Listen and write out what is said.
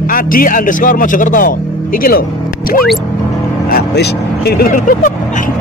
Adi_Mojokerto. Iki lho. Ah, wis.